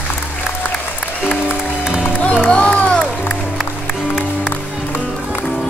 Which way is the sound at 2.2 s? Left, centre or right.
Left.